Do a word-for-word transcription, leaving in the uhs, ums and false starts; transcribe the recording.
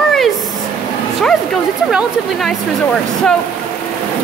As, as far as it goes, it's a relatively nice resort. So.